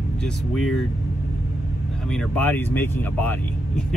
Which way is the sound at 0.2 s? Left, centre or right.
Centre.